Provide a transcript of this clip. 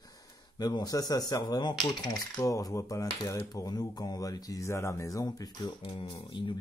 Mais bon, ça sert vraiment qu'au transport. Je vois pas l'intérêt pour nous quand on va l'utiliser à la maison, puisque il nous